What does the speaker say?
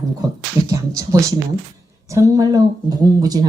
곳 이렇게 한번 쳐보시면 정말로 무궁무진한.